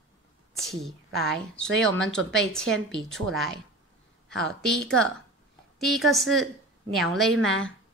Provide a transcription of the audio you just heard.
起来，所以我们准备铅笔出来。好，第一个是鸟类吗？